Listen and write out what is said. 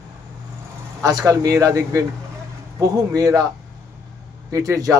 আজকাল মেয়েরা দেখবেন, বহু মেয়েরা পেটের জ্বালা।